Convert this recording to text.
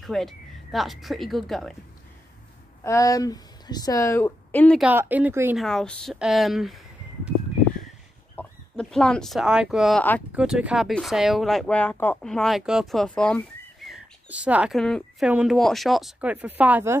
Quid. That's pretty good going. So in the greenhouse, the plants that I grow, I go to a car boot sale, like where I got my GoPro from, so that I can film underwater shots. I got it for £5.